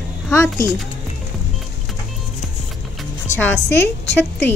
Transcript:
हाथी। छा से छतरी।